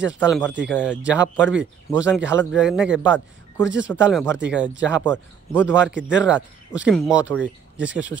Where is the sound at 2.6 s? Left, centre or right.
Centre.